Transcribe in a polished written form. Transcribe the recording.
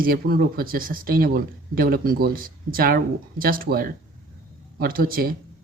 এর পূর্ণরূপ হচ্ছে sustainable development goals. Just war অর্থ হচ্ছে।